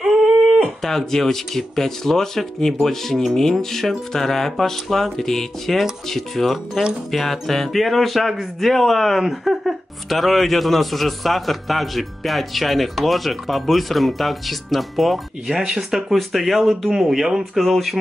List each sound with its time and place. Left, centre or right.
0.0 s a sound: centre
0.8 s speech: centre
15.6 s speech: centre
16.1 s speech: centre